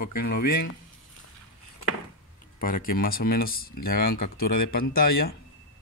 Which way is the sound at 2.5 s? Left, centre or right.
Left.